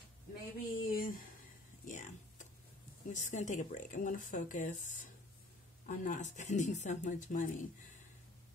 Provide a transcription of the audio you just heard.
Maybe, yeah. I'm just going to take a break. I'm going to focus on not spending so much money.